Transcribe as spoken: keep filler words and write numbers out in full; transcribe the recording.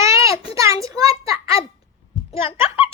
구두 안 신고 왔다. 아, 나 깜빡.